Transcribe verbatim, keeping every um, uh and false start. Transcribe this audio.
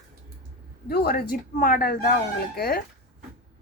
இது ஒரு zip model தான் உங்களுக்கு.